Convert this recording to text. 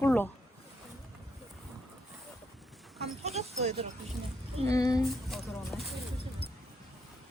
몰라. 감 터졌어, 얘들아. 조심해. 어, 그러네.